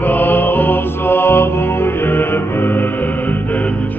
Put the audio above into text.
Oslavujeme deň.